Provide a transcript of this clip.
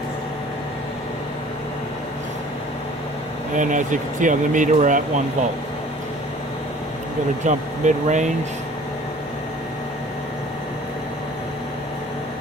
And as you can see on the meter, we're at 1 volt. I'm going to jump mid-range.